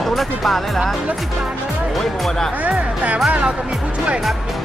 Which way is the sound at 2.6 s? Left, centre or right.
Right.